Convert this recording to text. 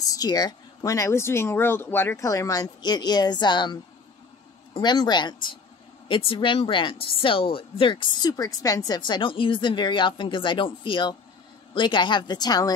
Last year, when I was doing World Watercolor Month, it is Rembrandt. It's Rembrandt. So they're super expensive, so I don't use them very often because I don't feel like I have the talent.